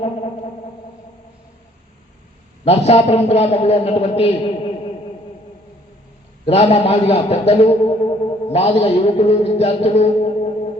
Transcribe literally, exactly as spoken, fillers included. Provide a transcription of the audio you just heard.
నర్సాపురం గ్రామంలో ఉన్నటువంటి గ్రామ మాదిగ పెద్దలు, మాదిగ యువకులు, విద్యార్థులు.